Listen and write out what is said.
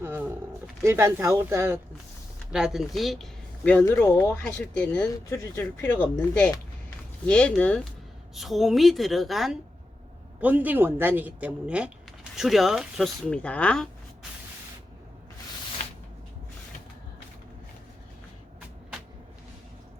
일반 다우다라든지 면으로 하실 때는 줄여줄 필요가 없는데 얘는 솜이 들어간 본딩 원단이기 때문에 줄여줬습니다.